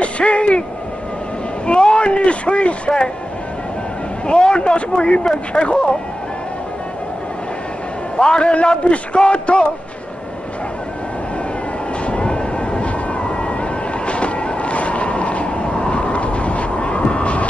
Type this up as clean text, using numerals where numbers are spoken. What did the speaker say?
Εσύ μόνη σου είσαι. Μόνος μου είμαι κι εγώ. Πάρε ένα μπισκότο.